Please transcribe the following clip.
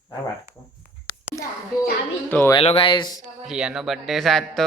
તો hello guys, હિયાનો birthday છે આજ તો.